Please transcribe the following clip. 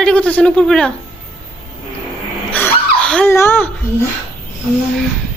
করতেছেন উপর পুরা। আল্লাহ। আল্লাহ।